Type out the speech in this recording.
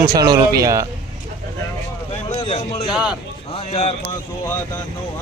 95 રૂપિયા. 4, 5, 6, 7, 8, 9.